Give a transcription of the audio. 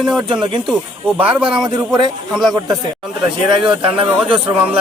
নেওয়ার জন্য, কিন্তু ও বারবার আমাদের উপরে হামলা করতেছে। সন্ত্রাসী, এর আগেও তার নামে অজস্র মামলা।